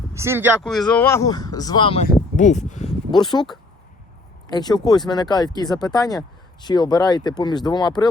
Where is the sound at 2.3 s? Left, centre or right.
Left.